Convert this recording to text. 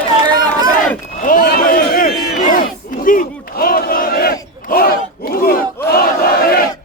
Hukuk, adalet, hak, hukuk, adalet.